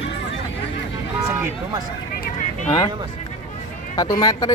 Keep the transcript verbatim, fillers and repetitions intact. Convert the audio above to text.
Segitu, Mas. Hah? Mas. Satu meter.